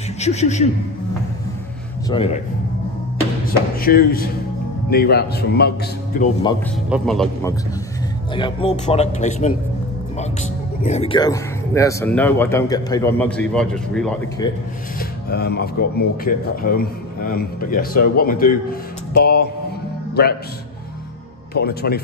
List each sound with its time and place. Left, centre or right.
0.2 s speech: left
2.0 s speech: centre
3.8 s speech: left
6.9 s speech: centre
8.4 s speech: centre
10.8 s speech: left; by 14.1 s centre
14.4 s speech: centre
15.0 s speech: left
21.5 s speech: left